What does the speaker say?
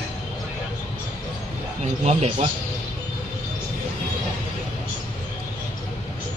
Này móm đẹp quá.